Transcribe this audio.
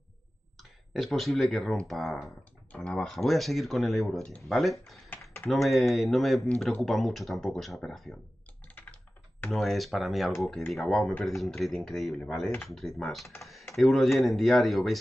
Es posible que rompa a la baja. Voy a seguir con el euro yen, ¿vale? No me preocupa mucho tampoco esa operación. No es para mí algo que diga, wow, me he perdido un trade increíble, ¿vale? Es un trade más. Euro yen en diario, veis.